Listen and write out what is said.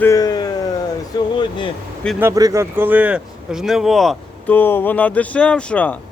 Сьогодні, під, наприклад, коли жнива, то вона дешевша.